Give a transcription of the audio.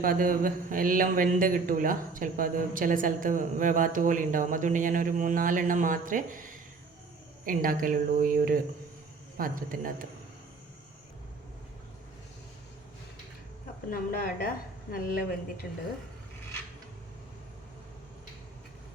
അത് എല്ലാം വെന്ത് കിട്ടൂല, ചിലപ്പോൾ അത് ചില സ്ഥലത്ത് വേവാത്ത പോലെ ഉണ്ടാവും. അതുകൊണ്ട് ഞാനൊരു 3-4 എണ്ണം മാത്രമേ ഉണ്ടാക്കലുള്ളൂ ഈ ഒരു പാത്രത്തിന്റെ അകത്ത്. അപ്പം നമ്മുടെ അട നല്ല വെന്തിട്ടുണ്ട്.